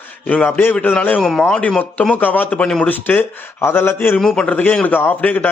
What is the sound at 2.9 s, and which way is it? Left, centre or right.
Speech, left.